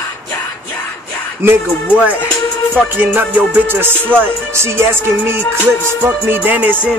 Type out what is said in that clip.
Nigga, what? Fucking up your bitch a slut. She asking me clips, fuck me, then it's in.